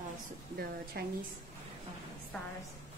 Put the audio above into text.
The Chinese stars.